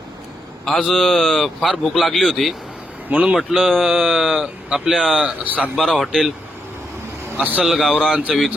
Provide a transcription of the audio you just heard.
आज फार भूक लागली होती, म्हणून म्हटलं आपल्या सातबारा हॉटेल अस्सल गावरान चवीचं.